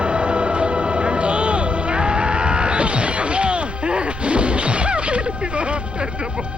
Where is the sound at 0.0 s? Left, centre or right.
Right.